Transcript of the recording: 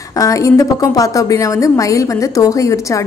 இந்த பக்கம் பார்த்தோம் அப்படின்னா வந்து மயில் வந்து தோகை விரிச்சு.